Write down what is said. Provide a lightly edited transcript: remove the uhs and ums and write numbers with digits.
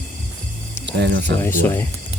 ไดโนเสาร์ สวยสวย